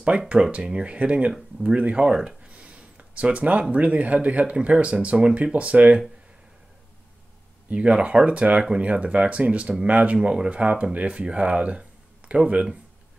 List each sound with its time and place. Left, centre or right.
0.3 s speech: right
7.7 s speech: right